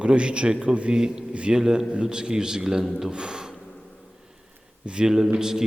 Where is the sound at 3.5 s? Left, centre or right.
Centre.